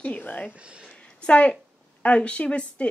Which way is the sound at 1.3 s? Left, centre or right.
Left.